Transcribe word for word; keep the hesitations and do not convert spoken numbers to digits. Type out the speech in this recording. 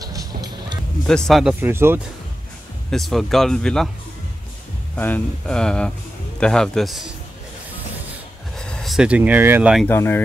This side of the resort is for garden villa, and uh, they have this sitting area, lying down area.